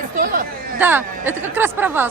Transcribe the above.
Да, это как раз про вас.